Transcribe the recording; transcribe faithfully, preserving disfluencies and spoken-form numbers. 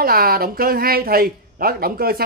Là động cơ hai thì đó, động cơ.